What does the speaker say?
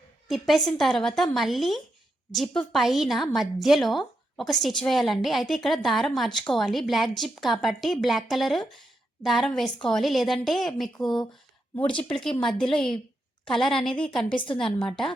తిప్పేసిన తర్వాత మళ్ళీ జిప్ పైన మధ్యలో ఒక స్టిచ్ వేయాలండి. అయితే ఇక్కడ దారం మార్చుకోవాలి. బ్లాక్ జిప్ కాబట్టి బ్లాక్ కలర్ దారం వేసుకోవాలి, లేదంటే మీకు మూడు జిప్పులకి మధ్యలో ఈ కలర్ అనేది కనిపిస్తుంది అనమాట.